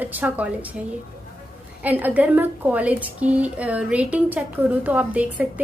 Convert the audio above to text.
अच्छा कॉलेज है ये। एंड अगर मैं कॉलेज की रेटिंग चेक करूँ तो आप देख सकते